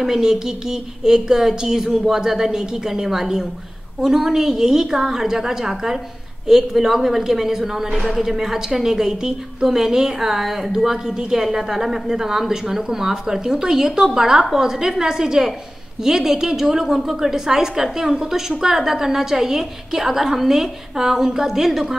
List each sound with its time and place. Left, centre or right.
0.0 s a woman's voice: centre